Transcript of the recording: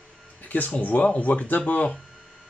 Et qu'est-ce qu'on voit? On voit que d'abord,